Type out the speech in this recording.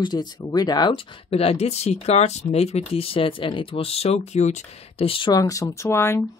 Used it without, but I did see cards made with this set and it was so cute. They strung some twine.